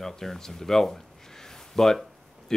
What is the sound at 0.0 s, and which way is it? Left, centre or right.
Speech, centre.